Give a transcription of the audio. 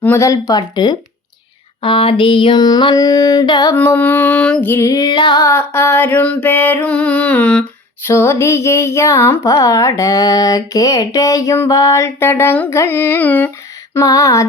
முதல் பாட்டு. ஆதியும் அந்தமும் இல்லா அரும் பெரும் சோதியையாம் பாட கேட்டையும் வாழ்த்தடங்கண்.